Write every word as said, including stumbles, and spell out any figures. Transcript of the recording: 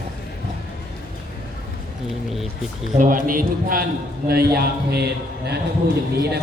นี่มีพิธี สวัสดีทุกท่านในยามเพลนะถ้าพูดอย่างนี้นะ